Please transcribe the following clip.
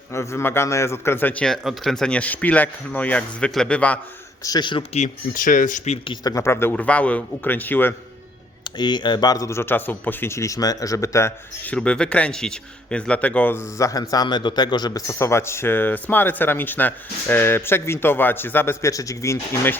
Wymagane jest odkręcenie szpilek, no i jak zwykle bywa, trzy śrubki, trzy szpilki tak naprawdę urwały, ukręciły i bardzo dużo czasu poświęciliśmy, żeby te śruby wykręcić, więc dlatego zachęcamy do tego, żeby stosować smary ceramiczne, przegwintować, zabezpieczyć gwint i myśleć.